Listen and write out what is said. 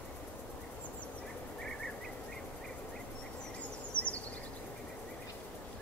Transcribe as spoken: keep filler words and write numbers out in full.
(no speech)